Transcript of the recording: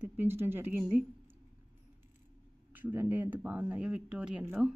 తెప్పించడం జరిగింది. చూడండి ఎంత బాగున్నాయో విక్టోరియన్లో.